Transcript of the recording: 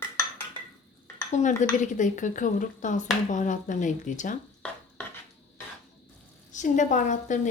Bunları da 1-2 dakika kavurup daha sonra baharatlarını ekleyeceğim. Şimdi baharatlarını